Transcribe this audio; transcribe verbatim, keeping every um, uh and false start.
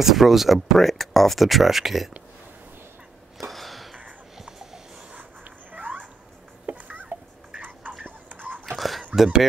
Throws a brick off the trash can. The bear.